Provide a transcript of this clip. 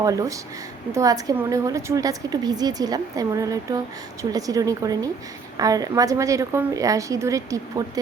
অলস। তো আজকে মনে হলো চুলটা আজকে একটু ভিজিয়েছিলাম, তাই মনে হলো একটু চুলটা চিরুনি করে নিই। আর মাঝে মাঝে এরকম সিঁদুরের টিপ পরতে।